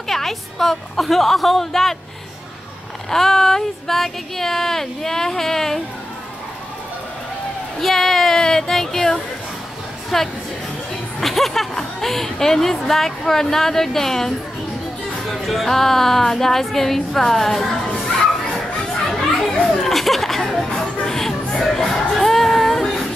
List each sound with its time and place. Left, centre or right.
0.1 s a woman's voice: centre
3.1 s speech: centre
7.8 s a woman's voice: centre
11.1 s a sound: centre
11.7 s speech: centre
18.4 s a sound: left
19.0 s children playing: centre
19.7 s speech: centre
20.8 s music: centre
21.2 s music: centre